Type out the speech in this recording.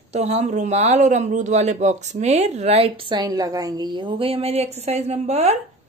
तो हम रुमाल और अमरूद वाले बॉक्स में राइट साइन लगाएंगे। ये हो गई हमारी एक्सरसाइज नंबर।